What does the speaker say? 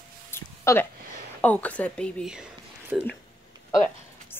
Okay. Oh, because that baby food. Okay.